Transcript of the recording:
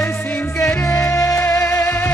Sin querer.